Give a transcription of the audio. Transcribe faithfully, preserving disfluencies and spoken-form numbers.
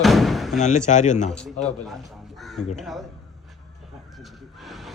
നല്ല ചാരി വന്നാ. ആയിക്കോട്ടെ.